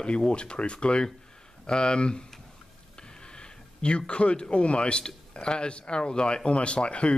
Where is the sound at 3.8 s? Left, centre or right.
Left.